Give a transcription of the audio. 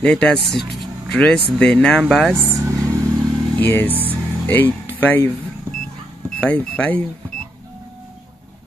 Let us trace the numbers. Yes, 8 5 5 5.